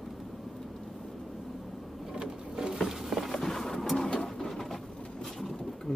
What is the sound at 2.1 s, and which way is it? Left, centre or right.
Sewing machine, right.